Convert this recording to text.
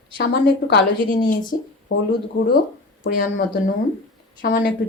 সামান্য একটু কালো জিরে নিয়েছি, হলুদ গুঁড়ো, পরিমাণ মতো নুন, সামান্য একটু।